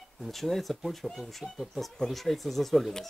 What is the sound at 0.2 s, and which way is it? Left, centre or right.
Speech, centre.